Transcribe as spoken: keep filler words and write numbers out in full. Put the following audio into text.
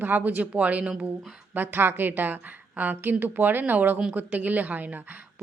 ভাবো যে পরে নেবো বা থাক এটা, কিন্তু পরে না ওরকম করতে গেলে হয় না।